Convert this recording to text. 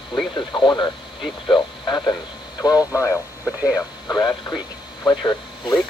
Lisa's Corner, Deatsville, Athens, 12 Mile, Patea, Grass Creek, Fletcher, Lake